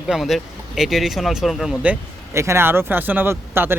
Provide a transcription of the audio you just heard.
আমাদের এই ট্রেডিশনাল শোরুমটার মধ্যে। এখানে আরও ফ্যাশনেবল তাঁতের।